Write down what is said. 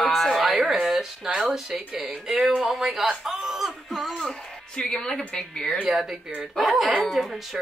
Looks so Irish. Niall is shaking. Ew, oh my god. Oh! Should we give him like a big beard? Yeah, big beard. Oh. And different shirt.